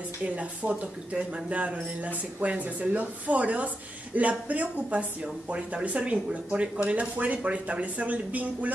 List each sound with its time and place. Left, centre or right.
0.2 s speech: right